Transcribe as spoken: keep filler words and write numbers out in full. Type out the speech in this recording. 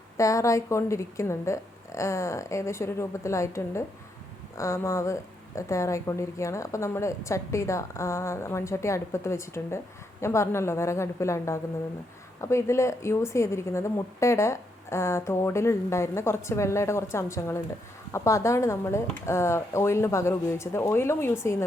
തയ്യാറായിക്കൊണ്ടിരിക്കുന്നുണ്ട്. ഏകദേശം ഒരു രൂപത്തിലായിട്ടുണ്ട്. മാവ് തയ്യാറായിക്കൊണ്ടിരിക്കുകയാണ്. അപ്പോൾ നമ്മൾ ചട്ടി ഇതാ മൺചട്ടി അടുപ്പത്ത് വെച്ചിട്ടുണ്ട്. ഞാൻ പറഞ്ഞല്ലോ വിറകടുപ്പിലാണ് ഉണ്ടാക്കുന്നതെന്ന്. അപ്പോൾ ഇതിൽ യൂസ് ചെയ്തിരിക്കുന്നത് മുട്ടയുടെ തോടിലുണ്ടായിരുന്ന കുറച്ച് വെള്ളയുടെ കുറച്ച് അംശങ്ങളുണ്ട്. അപ്പോൾ അതാണ് നമ്മൾ ഓയിലിന് പകരം ഉപയോഗിച്ചത്. ഓയിലും യൂസ് ചെയ്യുന്ന.